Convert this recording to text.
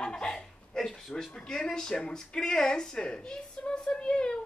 As pessoas pequenas chamam-se crianças. Isso não sabia eu.